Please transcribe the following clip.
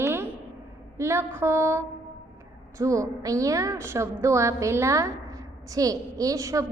લખો. જુઓ, અહીંયા શબ્દો આપેલા છે. એ શબ્દ.